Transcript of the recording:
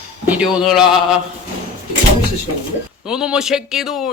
이리 오너라. 자고 있으시라는데? 너놈의 새끼들.